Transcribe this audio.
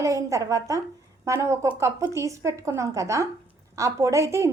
అయిన తర్వాత మనం ఒక్కొక్క కప్పు తీసి పెట్టుకున్నాం కదా, ఆ పొడి అయితే.